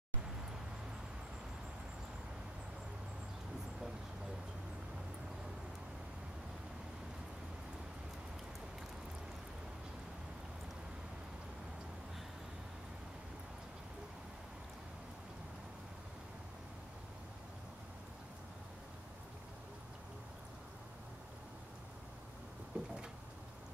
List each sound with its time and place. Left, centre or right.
22.7 s cupboard open or close: right